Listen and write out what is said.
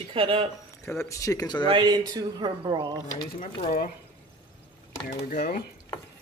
Cut up the chicken so that right into her broth. Right into my broth. There we go.